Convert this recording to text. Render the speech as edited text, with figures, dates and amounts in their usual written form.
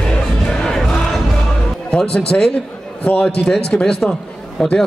Holde sin tale for de danske mestre, og der.